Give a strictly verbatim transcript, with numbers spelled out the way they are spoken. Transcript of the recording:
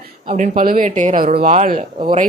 அப்படின்னு பழுவேட்டரையர் அவரோட வாள் உரை.